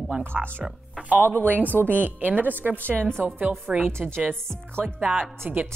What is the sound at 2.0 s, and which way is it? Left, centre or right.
A woman's voice, right.